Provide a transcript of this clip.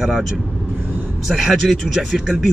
راجل. بصح الحاجة اللي توجع في قلبي.